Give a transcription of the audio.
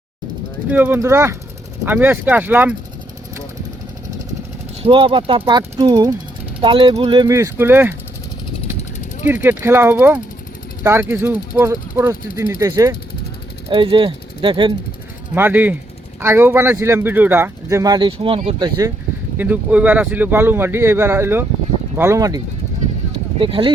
প্রিয় বন্ধুরা, আমি আজকে আসলাম সোয়াপাতা পার্ট 2 তালেবুল এমই স্কুলে ক্রিকেট খেলা হব, তার কিছু পরিস্থিতি নিতেছে। এই যে দেখেন মাটি, আগেও বানাইছিলাম ভিডিওটা যে মাটি সমান করতেছে, কিন্তু ওইবার আসছিল বালু মাটি, এইবার এলো ভালো মাটি। তো খালি।